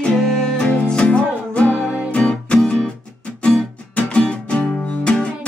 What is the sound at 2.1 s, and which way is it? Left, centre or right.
Music, left.